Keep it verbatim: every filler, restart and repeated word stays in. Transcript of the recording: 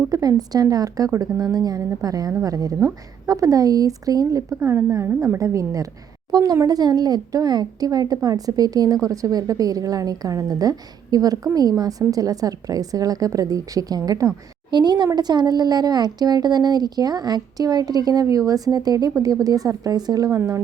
Pen stand ആർക്കാ കൊടുക്കുന്നതെന്ന് ഞാനിന്ന് പറയാമെന്ന് പറഞ്ഞിരുന്നു. അപ്പോൾ ദാ ഈ സ്ക്രീനിൽ ഇപ്പോൾ കാണുന്നതാണ് നമ്മുടെ വിന്നർ. അപ്പം നമ്മുടെ ചാനൽ ഏറ്റവും ആക്റ്റീവായിട്ട് പാർട്ടിസിപ്പേറ്റ് ചെയ്യുന്ന കുറച്ച് പേരുടെ പേരുകളാണ് ഈ കാണുന്നത്. ഇവർക്കും ഈ മാസം ചില സർപ്രൈസുകളൊക്കെ പ്രതീക്ഷിക്കാം കേട്ടോ. ഇനിയും നമ്മുടെ ചാനലിൽ എല്ലാവരും ആക്റ്റീവായിട്ട് തന്നെ ഇരിക്കുക. ആക്റ്റീവായിട്ടിരിക്കുന്ന വ്യൂവേഴ്സിനെ തേടി പുതിയ പുതിയ സർപ്രൈസുകൾ വന്നുകൊണ്ട്.